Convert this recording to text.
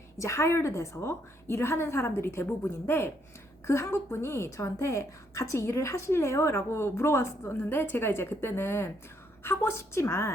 이제 hired 돼서 일을 하는 사람들이 대부분인데 그 한국 분이 저한테 "같이 일을 하실래요? 라고 물어봤었는데 제가 이제 그때는 하고 싶지만